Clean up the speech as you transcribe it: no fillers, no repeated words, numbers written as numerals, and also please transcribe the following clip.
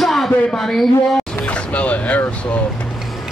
Job, everybody. You all. Sweet smell of aerosol.